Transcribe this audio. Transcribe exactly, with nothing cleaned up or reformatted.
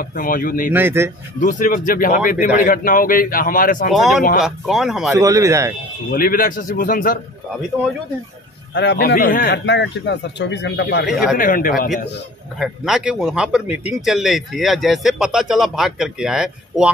वक्त में मौजूद नहीं, नहीं थे। दूसरे वक्त जब यहाँ पे इतनी बड़ी घटना हो गई, हमारे सांसद कौन वहाँ कौन हमारे सुगौली विधायक सुगौली विधायक शशि भूषण सर अभी तो मौजूद हैं। अरे अभी, अभी हैं। घटना का कितना सर चौबीस घंटा पार कितने घंटे बाद आया सर? घटना के वहाँ पर मीटिंग चल रही थी, जैसे पता चला भाग करके आए वहाँ।